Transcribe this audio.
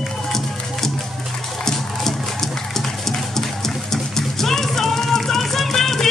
双手，掌声不要停。